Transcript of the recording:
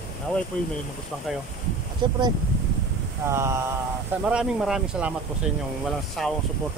Naway po may magustuhan kayo. At syempre, maraming maraming salamat po sa inyong walang sawang suporta.